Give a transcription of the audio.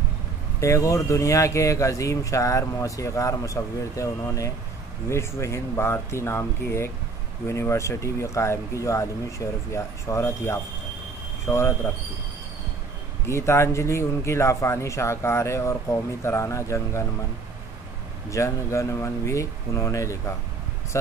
टैगोर दुनिया के एक अज़ीम शायर, मौसीक़ार, मुसव्विर थे। उन्होंने विश्व हिंद भारती नाम की एक यूनिवर्सिटी भी कायम की जो आलमी शोहरत रखती। गीतांजलि उनकी लाफ़ानी शाहकार है और कौमी तराना जन गण मन भी उन्होंने लिखा।